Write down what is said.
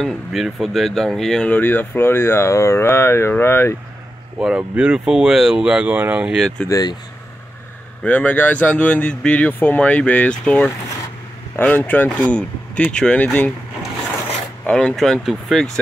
Beautiful day down here in Lorida, Florida. All right, all right. What a beautiful weather we got going on here today. Remember, guys, I'm doing this video for my eBay store. I don't trying to teach you anything. I don't trying to fix